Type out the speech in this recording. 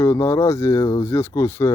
Наразі в зв'язку з